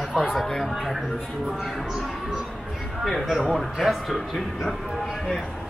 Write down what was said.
I closed that down, the track in the store. Yeah, it had a haunted house to it too, didn't it? Yeah.